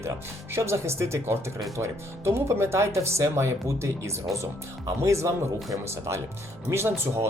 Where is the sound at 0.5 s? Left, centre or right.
Right.